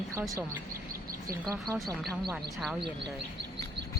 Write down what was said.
เข้าชม จริงก็เข้าชมทั้งวันเช้าเย็นเลย